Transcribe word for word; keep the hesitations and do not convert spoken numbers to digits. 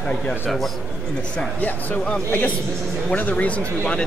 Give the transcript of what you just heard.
I guess, or what, in a sense. Yeah, so um, I guess one of the reasons we wanted